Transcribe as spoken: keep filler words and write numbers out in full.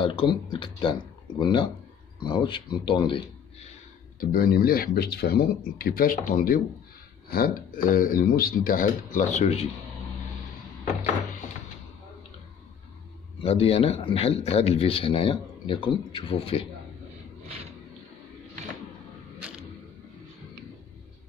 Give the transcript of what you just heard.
لكم الكتان قلنا ماهوش مطوندي. تبعوني مليح باش تفهموا كيفاش طونديو هاد الموس نتاع هاد la surjet. غادي أنا نحل هاد ال vis هنايا لكم تشوفوا فيه.